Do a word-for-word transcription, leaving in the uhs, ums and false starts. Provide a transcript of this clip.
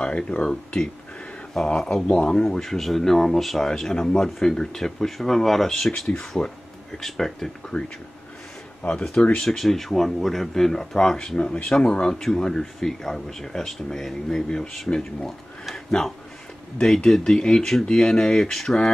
Or deep, uh, a lung, which was a normal size, and a mud fingertip, which was about a sixty foot expected creature. Uh, the thirty-six inch one would have been approximately somewhere around two hundred feet, I was estimating, maybe a smidge more. Now, they did the ancient D N A extraction.